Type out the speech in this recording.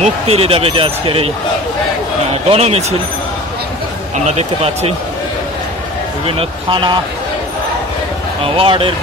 মুক্তির দাবিতে আজকের এই গণমিছিল আমরা দেখতে পাচ্ছি। বিভিন্ন থানা ওয়ার্ডের।